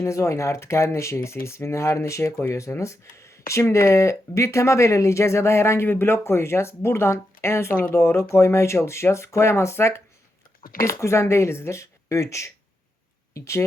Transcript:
Oyna artık her ne şeyse ismini her ne şeye koyuyorsanız. Şimdi bir tema belirleyeceğiz ya da herhangi bir blok koyacağız. Buradan en sona doğru koymaya çalışacağız. Koyamazsak biz kuzen değilizdir. 3, 2.